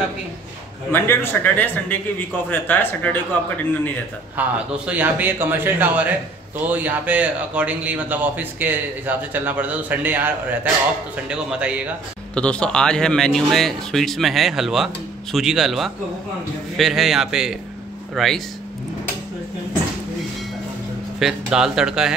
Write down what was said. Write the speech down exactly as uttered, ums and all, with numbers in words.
आपकी? Monday to Saturday, Sunday के week of रहता है, सैटरडे को आपका डिनर नहीं रहता। हाँ दोस्तों, यहाँ पे ये कमर्शियल टावर है, तो यहाँ पे अकॉर्डिंगली मतलब ऑफिस के हिसाब से चलना पड़ता है, तो संडे यहाँ रहता है ऑफ, तो संडे को मत आइएगा। तो दोस्तों आज है मेन्यू में स्वीट्स में है हलवा, सूजी का हलवा, फिर है यहाँ पे राइस, फिर दाल तड़का है।